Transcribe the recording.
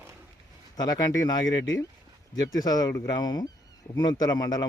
తలకంటి నాగిరెడ్డి, జప్తి సదవుడు గ్రామము, ఉప్పునుంతల మండలం.